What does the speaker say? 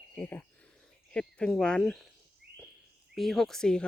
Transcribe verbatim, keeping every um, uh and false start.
นี่ค่ะ เห็ดผึ้งหวาน ปีหกสี่ค่ะ